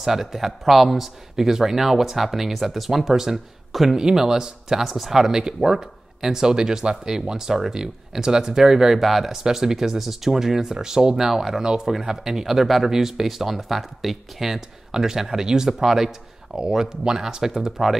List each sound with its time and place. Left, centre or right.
0.0 s speech: centre